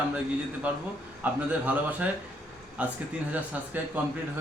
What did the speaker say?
আমরা এগিয়ে যেতে পারবো। আপনাদের ভালোবাসায় আজকে 3000 সাবস্ক্রাইব কমপ্লিট।